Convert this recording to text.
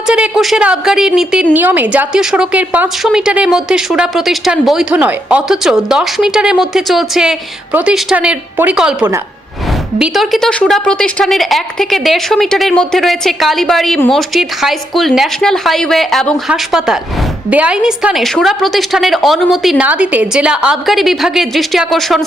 2021-এর আবগারি নীতির নিয়মে জাতীয় সড়কের 500 মিটারের মধ্যে সুরা প্রতিষ্ঠান বৈধ নয়, অথচ 10 মিটারের মধ্যে চলছে প্রতিষ্ঠানের পরিকল্পনা। বিতর্কিত সুরা প্রতিষ্ঠানের 1 থেকে 150 মিটারের মধ্যে রয়েছে কালীবাড়ি, মসজিদ, high school, national highway এবং হাসপাতাল। বেআইনি স্থানে সুরা প্রতিষ্ঠানের অনুমতি না দিতে জেলা আবগারি বিভাগের দৃষ্টি আকর্ষণ।